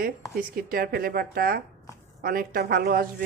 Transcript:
বিস্কিটটার ফ্লেভারটা অনেকটা ভালো আসবে।